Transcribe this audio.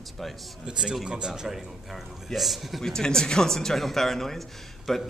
Space. But still concentrating on paranoias. Yeah, we tend to concentrate on paranoias, but